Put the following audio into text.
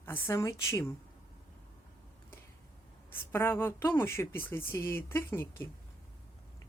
А саме чим? Справа в тому, що після цієї техніки.